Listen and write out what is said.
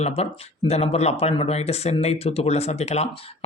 Number. இந்த நம்பரில் appointment வாங்கிட்டு சென்னை, தூத்துக்குடியில் சந்திக்கலாம்.